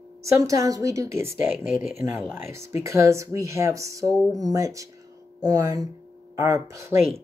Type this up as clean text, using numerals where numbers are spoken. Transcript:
Sometimes we do get stagnated in our lives because we have so much on our plate.